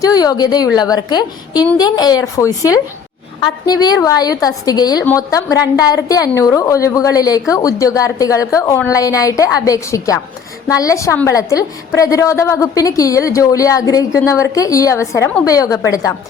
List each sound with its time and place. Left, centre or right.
0.0 s a woman's voice: centre